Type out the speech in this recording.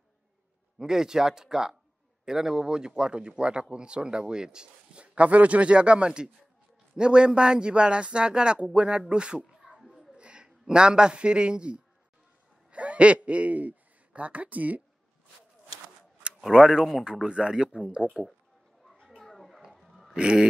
Ng'ekyatika, era ne bw'oba ogikwata, ogikwata ku nsonda bweti. Kafeero kino kye yagamba nti ne bwe mba njibala saagala kugwe na ddusu, ŋŋamba siringi. Kaakati olwaleero omuntu ndowooza alye ku nkoko.